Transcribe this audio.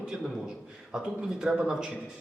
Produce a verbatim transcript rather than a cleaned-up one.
Тут я не можу. А тут мені треба навчитись.